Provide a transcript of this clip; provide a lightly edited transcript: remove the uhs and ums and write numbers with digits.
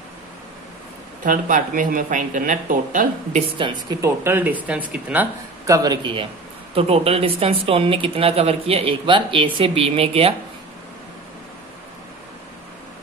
Third part में हमें find करना है टोटल डिस्टेंस, कि टोटल डिस्टेंस कितना कवर किया है। तो total distance stone ने कितना कवर किया, एक बार ए से बी में गया।